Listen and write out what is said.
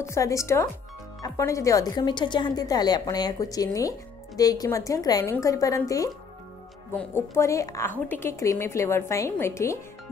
ସ୍ୱାଦିଷ୍ଟ। ଆପଣ ଯଦି ଅଧିକ ମିଠା ଚାହାନ୍ତି, ତାହେଲେ ଆପଣ ଏହାକୁ ଚିନି ଦେଇକି ମଧ୍ୟ ଗ୍ରାଇଣ୍ଡିଙ୍ଗ କରିପାରନ୍ତି। ଏବଂ ଉପରେ ଆଉ ଟିକେ କ୍ରିମି ଫ୍ଲେଭର ପାଇଁ ମୁଁ ଏଠି